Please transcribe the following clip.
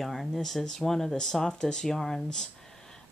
Yarn. This is one of the softest yarns.